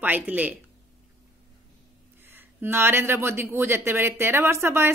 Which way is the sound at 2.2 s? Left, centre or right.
Right.